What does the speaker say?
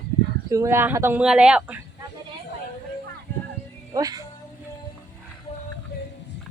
ถึงเวลาเราต้องเมื่อแล้ว โอ้ย